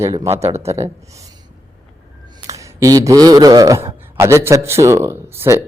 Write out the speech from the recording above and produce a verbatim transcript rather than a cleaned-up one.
ಹೇಳಿ ಮಾತಾಡ್ತಾರೆ. ಈ ದೇವರು ಅದೇ ಚರ್ಚು.